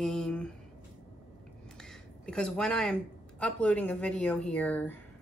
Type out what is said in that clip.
Because when I am uploading a video here,